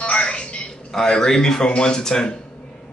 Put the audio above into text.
Alright, rate me from 1 to 10.